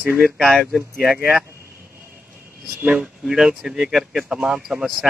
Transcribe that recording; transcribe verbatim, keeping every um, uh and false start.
शिविर का आयोजन किया गया है, जिसमें उत्पीड़न से लेकर के तमाम समस्या।